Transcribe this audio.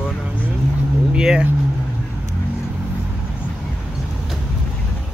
Yeah.